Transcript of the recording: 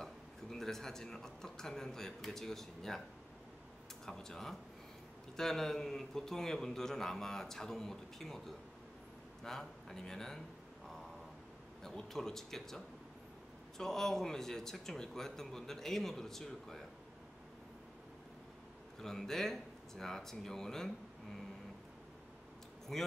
그분들의 사진을 어떻게 하면 더 예쁘게 찍을 수 있냐 가보죠. 일단은 보통의 분들은 아마 자동 모드, P 모드나 아니면은 그냥 auto로 찍겠죠. 조금 이제 책 좀 읽고 했던 분들은 A 모드로 찍을 거예요. 그런데 이제 나 같은 경우는 공연.